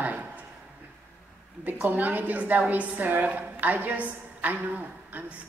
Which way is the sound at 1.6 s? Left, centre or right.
Right.